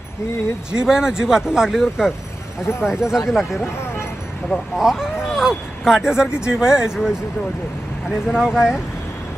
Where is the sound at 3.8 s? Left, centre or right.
Left.